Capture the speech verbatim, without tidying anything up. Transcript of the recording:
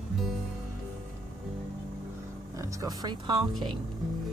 It's got free parking.